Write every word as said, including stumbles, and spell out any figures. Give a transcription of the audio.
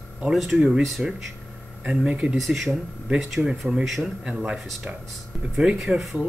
Always do your research and make a decision based your information and lifestyles. Be very careful.